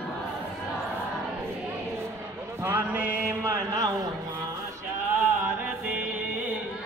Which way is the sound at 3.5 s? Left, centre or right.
Right.